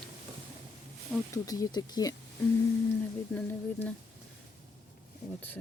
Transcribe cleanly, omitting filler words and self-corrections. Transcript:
Отут є такі, не видно, не видно. Оце.